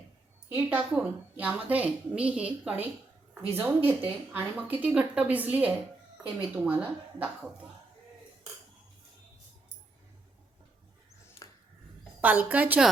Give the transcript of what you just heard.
ही टाकून यामध्ये मी ही कणिक भिजवून घेते आणि मग किती घट्ट भिजली आहे हे मी तुम्हाला दाखवते. पालकाच्या.